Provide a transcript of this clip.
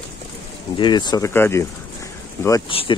9:41. 24.